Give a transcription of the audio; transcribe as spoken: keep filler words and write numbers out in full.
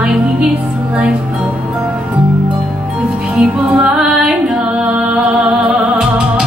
Tiniest light bulb with people I know.